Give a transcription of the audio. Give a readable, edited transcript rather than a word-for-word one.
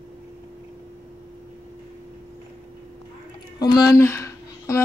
And then.